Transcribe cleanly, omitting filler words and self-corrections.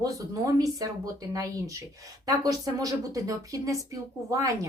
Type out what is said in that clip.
З одного місця роботи на інший. Також це може бути необхідне спілкування.